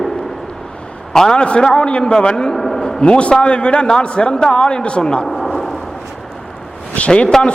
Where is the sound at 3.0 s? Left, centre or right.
Left.